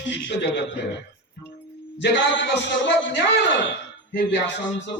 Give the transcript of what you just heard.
जगत आहे. जगातलं सर्व ज्ञान हे व्यासांचं.